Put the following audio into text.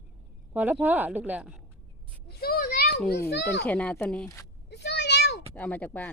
พอแล้วพ่อลึกแล้ว สู้เร็ว นี่ต้นแคนาต้นนี้ สู้เร็ว เอามาจากบ้าน